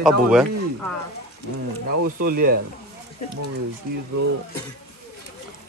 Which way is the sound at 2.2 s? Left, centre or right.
Right.